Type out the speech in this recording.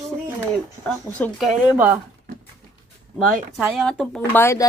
Ay, kusog kay ba? Bay, sayang atong pangbayad.